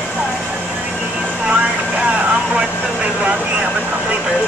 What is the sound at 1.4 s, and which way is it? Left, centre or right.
Vehicle, right.